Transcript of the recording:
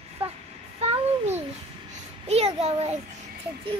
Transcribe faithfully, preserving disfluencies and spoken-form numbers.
F- follow me. We are going to do.